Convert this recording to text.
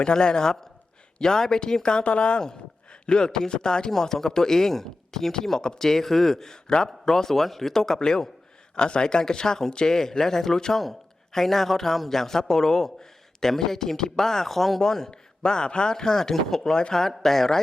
เป็นท่านแรกนะครับ ย้ายไปทีมกลางตาราง เลือกทีมสไตล์ที่เหมาะสมกับตัวเอง ทีมที่เหมาะกับเจคือ รับรอสวนหรือโต้กลับเร็ว อาศัยการกระชากของเจ และแทงทะลุช่อง ให้หน้าเขาทำอย่างซัปโปโร แต่ไม่ใช่ทีมที่บ้าครองบอลบ้าพาส5ถึง600พาสแต่ไร้